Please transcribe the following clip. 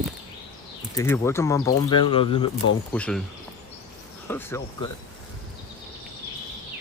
Und der hier wollte mal ein Baum werden oder will mit dem Baum kuscheln. Das ist ja auch geil.